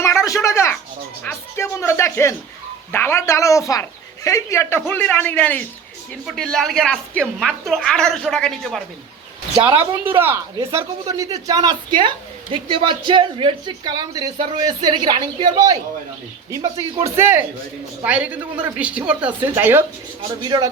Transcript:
1800 টাকা। আজকে বন্ধুরা দেখেন ডালার ডালা অফার, এই পিয়ারটা ফুললি রানিং ড্যানিশ তিন ফুটি লাল গিয়ার আজকে মাত্র 1800 টাকা নিতে পারবেন। যারা বন্ধুরা রেসার কবুতর নিতে চান আজকে দেখতে পাচ্ছেন red check colour মধ্যে রেসার রয়েছে। এটা কি রানিং পিয়ার ভাই? ডিম বাচ্চা কি করছে? বাইরে কিন্তু বন্ধুরা বৃষ্টি পড়তে আসছে। যাই হোক, আর ভিডিওটা।